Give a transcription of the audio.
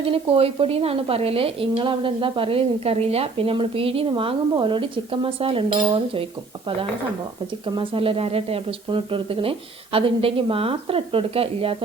ഇതിന് കോഴിപ്പൊടി എന്നാണ് പറയല്. നിങ്ങളവിടെ എന്താ പറയുക എനിക്കറിയില്ല. പിന്നെ നമ്മൾ പീടിയിൽ നിന്ന് വാങ്ങുമ്പോൾ ഓലോട് ചിക്കൻ മസാല ഉണ്ടോ എന്ന് ചോദിക്കും. അപ്പോൾ അതാണ് സംഭവം. അപ്പോൾ ചിക്കൻ മസാല ഒരു അര ടേബിൾ സ്പൂൺ ഇട്ട് കൊടുത്തിക്കണേ. അതുണ്ടെങ്കിൽ മാത്രം ഇട്ട് കൊടുക്കുക, ഇല്ലാത്ത.